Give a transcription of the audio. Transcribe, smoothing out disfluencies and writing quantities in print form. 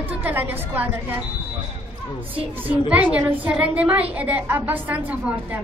Tutta la mia squadra che si impegna, non si arrende mai ed è abbastanza forte.